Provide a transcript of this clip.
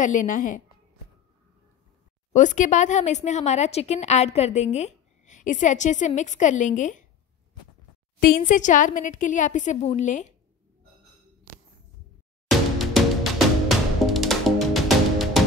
कर लेना है। उसके बाद हम इसमें हमारा चिकन ऐड कर देंगे। इसे अच्छे से मिक्स कर लेंगे। 3 से 4 मिनट के लिए आप इसे भून लें।